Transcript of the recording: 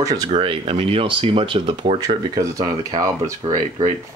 Portrait's great. I mean, you don't see much of the portrait because it's under the cowl, but it's great. Great.